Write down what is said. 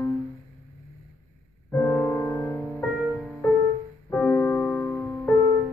(no speech)